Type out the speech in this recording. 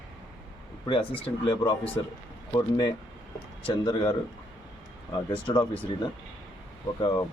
ఇప్పుడే assistant labour officer Korne Chander గారు, గెస్టెడ్ officer, ఈయన ఒక